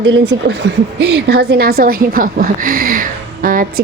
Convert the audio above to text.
Dilin si Kulon. Tapos sinasaway ni Papa. At si